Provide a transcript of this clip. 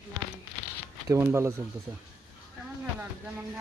কেমন ভালো চলতেছে? কেমন ভালো, যেমন।